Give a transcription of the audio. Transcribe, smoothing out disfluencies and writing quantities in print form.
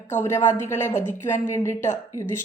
കൗരവാദികളെ വധിക്കുവാൻ വേണ്ടിയിട്ട്.